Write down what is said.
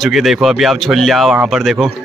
चुके देखो अभी आप छोलिया वहाँ पर देखो।